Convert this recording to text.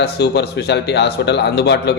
Super speciality hospital అందుబాటులోకి.